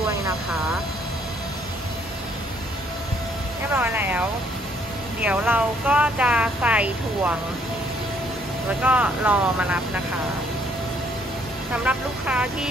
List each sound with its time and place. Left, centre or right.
3.7 s speech: centre
8.8 s speech: centre
11.8 s speech: centre